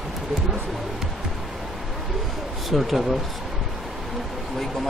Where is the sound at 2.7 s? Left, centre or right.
Centre.